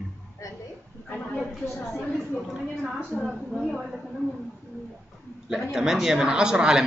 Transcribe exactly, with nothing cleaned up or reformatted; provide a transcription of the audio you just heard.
قال إيه؟ باشمهندس، هي تمانية من عشرة في المية ولا تمانية من مية؟ لا، تمانية من عشرة على.